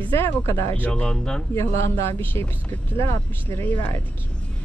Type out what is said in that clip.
Bize o kadarcık. Yalandan. Yalandan bir şey püskürttüler. 60 lirayı verdik.